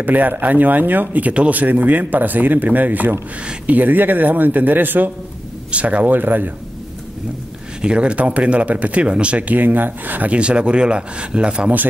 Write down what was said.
Pelear año a año y que todo se dé muy bien para seguir en primera división. Y el día que dejamos de entender eso, se acabó el Rayo. Y creo que estamos perdiendo la perspectiva. No sé a quién se le ocurrió la famosa